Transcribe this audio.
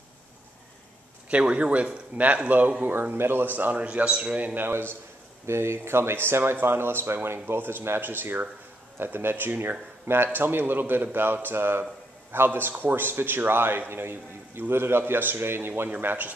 Okay, we're here with Matt Lowe, who earned medalist honors yesterday and now has become a semifinalist by winning both his matches here at the Met Junior. Matt, tell me a little bit about how this course fits your eye. You know, you lit it up yesterday and you won your matches.